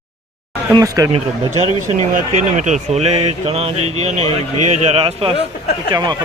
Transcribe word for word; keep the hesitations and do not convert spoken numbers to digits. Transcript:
નમસ્કાર મિત્રો, બજાર વિશેની વાત કરીએ ને મિત્રો, છોલે ચણા જે છે ને એ બે હજાર આસપાસ ઊંચામાં.